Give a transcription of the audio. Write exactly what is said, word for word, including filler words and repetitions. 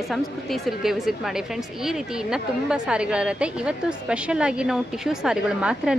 ಸಂಸ್ಕೃತಿ ಸಿಲ್ಕ್ಗೆ ವಿಸಿಟ್ ಮಾಡಿ ಫ್ರೆಂಡ್ಸ್. ಈ ರೀತಿ ಇನ್ನೂ ತುಂಬ ಸಾರಿಗಳಿರುತ್ತೆ. ಇವತ್ತು ಸ್ಪೆಷಲ್ ಆಗಿ ನಾವು ಟಿಶ್ಯೂ ಸಾರಿಗಳು ಮಾತ್ರ.